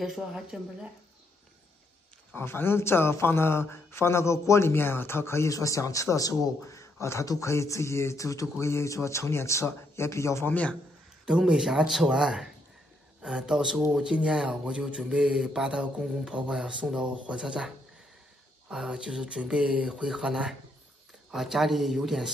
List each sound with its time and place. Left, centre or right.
0.0 s speech: centre
2.3 s a man's voice: left
5.5 s a man's voice: left
11.2 s speech: centre